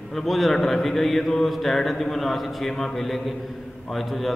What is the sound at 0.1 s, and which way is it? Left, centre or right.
Speech, centre.